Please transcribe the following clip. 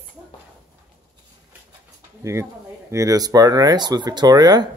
You can do a Spartan race with Victoria?